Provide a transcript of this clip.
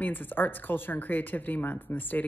Means it's Arts, Culture, and Creativity Month in the state of